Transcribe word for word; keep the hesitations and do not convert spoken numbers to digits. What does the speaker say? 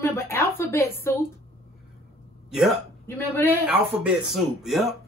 Remember Alphabet Soup? Yep. You remember that? Alphabet Soup. Yep.